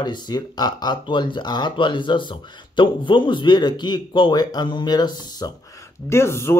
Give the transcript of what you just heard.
Aparecer a atualização. Então vamos ver aqui qual é a numeração. 18.